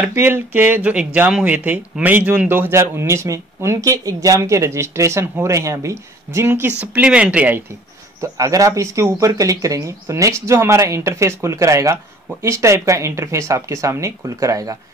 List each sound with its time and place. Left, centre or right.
0.1 s speech: right
6.8 s speech: centre
8.2 s speech: right